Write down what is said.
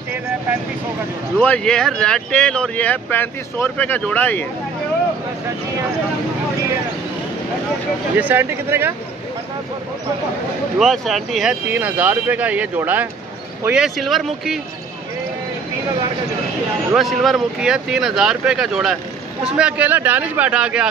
3500 का जोड़ा। युवा ये है रेड टेल और ये है 3500 रुपये का जोड़ा है। ये सैंटी कितने का? युवा सैंटी है 3000 रुपये का ये जोड़ा है। और ये सिल्वर मुखी, 3000 का जोड़ा। युवा सिल्वर मुखी है 3000 रुपये का जोड़ा है। उसमें अकेला डैनिश बैठा गया।